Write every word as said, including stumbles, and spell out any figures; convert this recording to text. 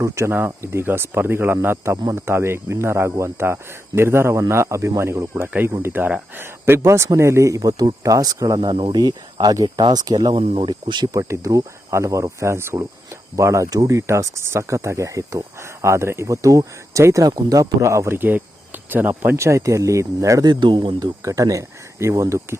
ಜನ ಇದೀಗ ಸ್ಪರ್ಧಿಗಳನ್ನು ತಮ್ಮನ್ನು ತಾವೇ ವಿನ್ನರ್ ಆಗುವಂಥ ನಿರ್ಧಾರವನ್ನು ಅಭಿಮಾನಿಗಳು ಕೂಡ ಕೈಗೊಂಡಿದ್ದಾರೆ. ಬಿಗ್ ಬಾಸ್ ಮನೆಯಲ್ಲಿ ಇವತ್ತು ಟಾಸ್ಕ್ಗಳನ್ನು ನೋಡಿ, ಹಾಗೆ ಟಾಸ್ಕ್ ಎಲ್ಲವನ್ನು ನೋಡಿ ಖುಷಿ ಪಟ್ಟಿದ್ರು ಹಲವಾರು ಫ್ಯಾನ್ಸ್ಗಳು. ಭಾಳ ಜೋಡಿ ಟಾಸ್ಕ್ ಸಖತ್ತಾಗೆ ಇತ್ತು. ಆದರೆ ಇವತ್ತು ಚೈತ್ರ ಕುಂದಾಪುರ ಅವರಿಗೆ ಕಿಚ್ಚನ ಪಂಚಾಯಿತಿಯಲ್ಲಿ ನಡೆದಿದ್ದು ಒಂದು ಘಟನೆ. ಈ ಒಂದು.